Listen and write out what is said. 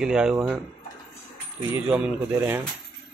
के लिए आए हुए हैं। तो ये जो हम इनको दे रहे हैं।